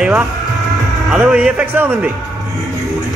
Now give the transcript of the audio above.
അത് VFX ആവുന്നുണ്ട്.